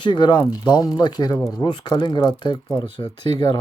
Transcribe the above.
2 gram damla kehribar. Rus Kaliningrad tek parça. Tiger.